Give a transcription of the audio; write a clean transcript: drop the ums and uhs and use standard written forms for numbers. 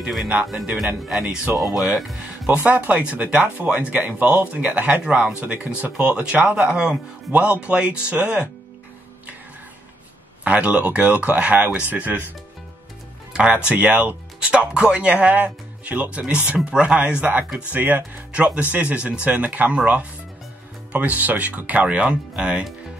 Doing that than doing any sort of work. But fair play to the dad for wanting to get involved and get the head round so they can support the child at home. Well played, sir. I had a little girl cut her hair with scissors. I had to yell, "Stop cutting your hair!" She looked at me surprised that I could see her, dropped the scissors and turned the camera off. Probably so she could carry on, eh?